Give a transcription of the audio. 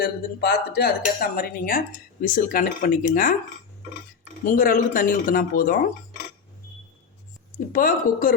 இருக்குதுன்னு பார்த்துட்டு அதுக்கேற்ற மாதிரி நீங்கள் விசில் கனெக்ட் பண்ணிக்கோங்க. முங்குற அளவுக்கு தண்ணி ஊற்றினா போதும். இப்போ குக்கர்.